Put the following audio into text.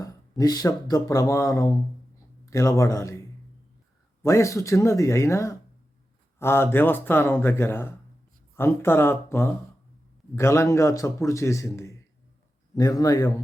నిశ్శబ్ద ప్రమాణం నిలబడాలి. వయస్సు చిన్నది అయినా ఆ దేవస్థానం దగ్గర అంతరాత్మ గలంగా చప్పుడు చేసింది. నిర్ణయం.